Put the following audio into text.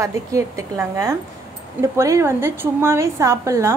வதக்கி எடுத்துக்கலாங்க. இந்த பொரியல் வந்து சும்மாவே சாப்பிட்லாம்.